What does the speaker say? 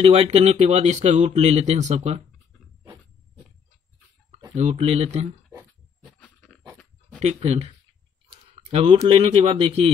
Divide करने के बाद इसका रूट ले लेते हैं, सबका रूट ले लेते हैं। ठीक फ्रेंड, अब रूट लेने के बाद देखिए।